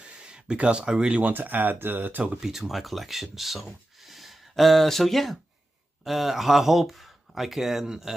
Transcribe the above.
Because I really want to add Togepi to my collection. So yeah, I hope I can